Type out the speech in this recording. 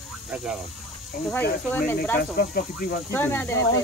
Gracias. Sóbeme el brazo. Sóbeme.